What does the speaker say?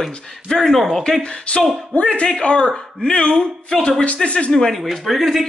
Very normal, okay? So we're gonna take our new filter, which this is new anyways, but you're gonna take